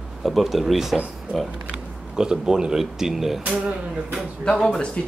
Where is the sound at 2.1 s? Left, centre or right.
Centre.